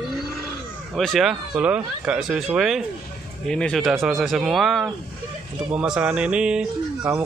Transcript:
Wes ya, bolo, gak suwe-suwe. Ini sudah selesai semua. Untuk pemasangan ini kamu.